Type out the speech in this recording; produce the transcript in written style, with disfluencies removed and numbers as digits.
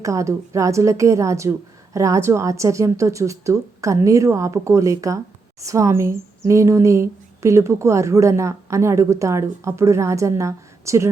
కాదు, రాజులకే రాజు. రాజు ఆశ్చర్యంతో చూస్తూ కన్నీరు ఆపుకోలేక, స్వామి, నేను నీ పిలుపుకు అర్హుడనా అని అడుగుతాడు. అప్పుడు రాజన్న చిరు.